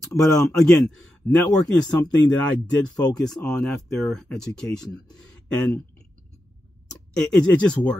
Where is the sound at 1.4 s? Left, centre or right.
Centre.